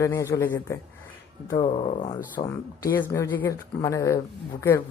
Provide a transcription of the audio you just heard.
নিয়ে চলে যেতে। তো টিএস মিউজিকের মানে বুকের।